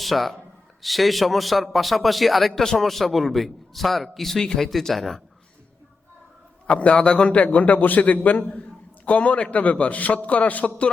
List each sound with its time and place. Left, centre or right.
0.0 s a man's voice: centre
6.7 s a man's voice: left